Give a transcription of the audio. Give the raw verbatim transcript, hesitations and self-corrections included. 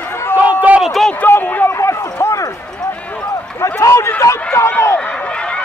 Don't double, don't double. We gotta watch the punter. I told you don't double.